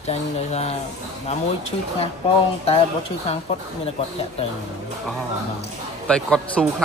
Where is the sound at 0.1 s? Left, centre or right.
Left.